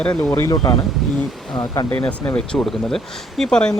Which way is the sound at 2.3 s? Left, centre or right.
Left.